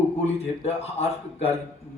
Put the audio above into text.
গলিতে আর গাড়ি।